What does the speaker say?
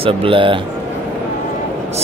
Sebelah.